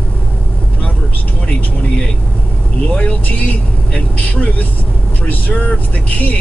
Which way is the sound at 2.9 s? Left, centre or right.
Left.